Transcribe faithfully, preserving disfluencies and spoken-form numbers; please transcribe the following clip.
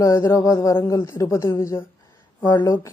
హైదరాబాద్, వరంగల్, తిరుపతి, విజయవాడలో.